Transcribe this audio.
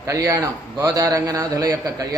కళ్యాణం, గోదారంగనాథుల యొక్క కళ్యాణం.